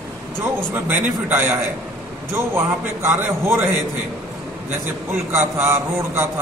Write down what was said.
जो उसमें बेनिफिट आया है, जो वहाँ पे कार्य हो रहे थे, जैसे पुल का था, रोड का था।